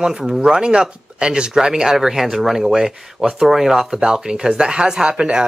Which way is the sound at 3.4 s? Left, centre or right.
Centre.